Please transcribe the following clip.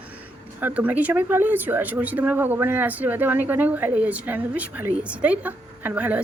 আর তোমরা কি সবাই ভালো আছো? আশা করছি তোমরা ভগবানের আশীর্বাদে অনেক অনেক ভালোই আছো। আমি বেশ ভালোই আছি, তাই তো? আর ভালো।